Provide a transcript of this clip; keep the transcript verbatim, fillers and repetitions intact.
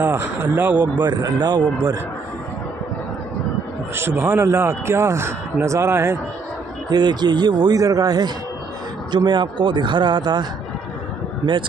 अल्लाह अकबर, अल्लाह अकबर, सुबहान अल्लाह, क्या नज़ारा है। ये देखिए, ये वही दरगाह है जो मैं आपको दिखा रहा था मैच।